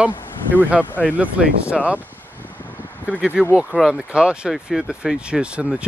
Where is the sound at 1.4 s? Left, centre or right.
Centre.